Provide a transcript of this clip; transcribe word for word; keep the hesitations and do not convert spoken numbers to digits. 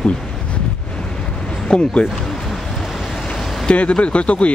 Qui. Comunque, tenete presente, questo qui.